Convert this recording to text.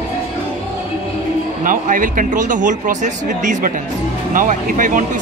Now I will control the whole process with these buttons. Now if I want to